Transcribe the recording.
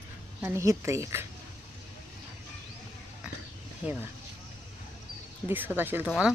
आणि हिथं एक. हे बघा, दिसत असेल तुम्हाला.